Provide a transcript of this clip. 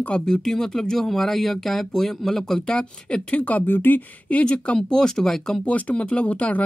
Of beauty मतलब जो हमारा यह क्या है पोएम मतलब कविता, a thing of beauty is composed by, composed मतलब होता है।